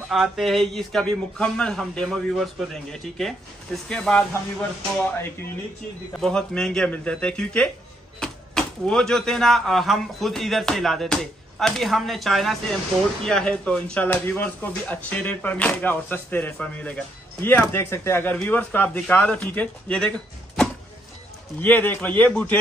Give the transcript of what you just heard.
आते हैं, इसका भी मुकम्मल हम डेमो व्यूवर्स को देंगे, ठीक है। इसके बाद हम व्यूवर्स को एक यूनिक चीज बहुत महंगे मिलते थे, क्योंकि वो जो थे ना हम खुद इधर से लाते थे। अभी हमने चाइना से इंपोर्ट किया है, तो इंशाल्लाह व्यूवर्स को भी अच्छे रेट पर मिलेगा और सस्ते रेट पर मिलेगा। ये आप देख सकते हैं, अगर व्यूवर्स को आप दिखा दो, ठीक है। ये देख लो, ये बूटे।